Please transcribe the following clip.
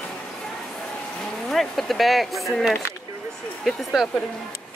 All right, put the bags in there. Get the stuff, put it in.